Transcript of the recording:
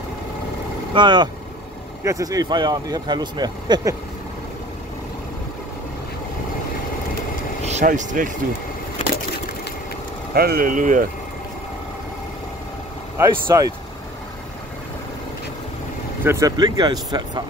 Naja, jetzt ist eh Feierabend, ich habe keine Lust mehr. Scheiß Dreck, du. Halleluja. Eiszeit. Selbst der Blinker ist